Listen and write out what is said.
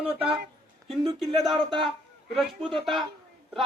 होता? हिंदू किल्लेदार होता, राजपूत होता.